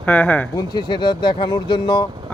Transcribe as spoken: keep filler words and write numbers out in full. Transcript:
হ্যাঁ হ্যাঁ বুনছি সেটা দেখানোর জন্য।